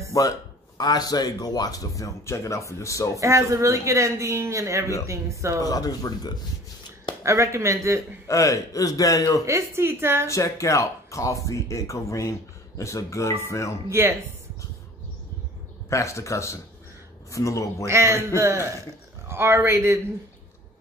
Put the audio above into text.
But I say go watch the film. Check it out for yourself. It has a really good ending and everything. Yeah. So I think it's pretty good. I recommend it. Hey, it's Daniel. It's Tita. Check out Coffee and Kareem. It's a good film. Yes. Pass the cussing from the little boy. And the R-rated.